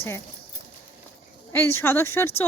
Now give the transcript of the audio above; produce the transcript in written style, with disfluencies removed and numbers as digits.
এই সদস্যর।